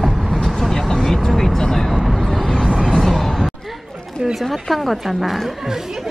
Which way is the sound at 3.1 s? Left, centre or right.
Centre.